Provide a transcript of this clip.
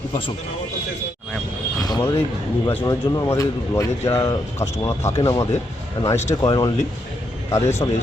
উপাসক। আমাদের এই নির্বাচনের জন্য আমাদের লজের যারা কাস্টমার থাকেন, আমাদের নাইট স্টে করেন অনলি, তাদের সব।